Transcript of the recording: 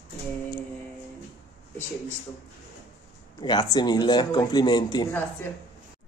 E si è visto. Grazie mille, complimenti. Grazie.